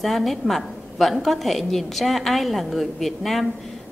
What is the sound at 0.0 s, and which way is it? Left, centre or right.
A woman's voice, centre.